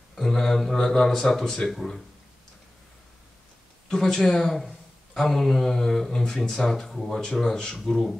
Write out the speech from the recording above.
La lăsatul secolului. După aceea am înființat cu același grup.